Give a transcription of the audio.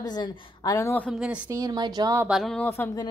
And I don't know if I'm going to stay in my job. I don't know if I'm going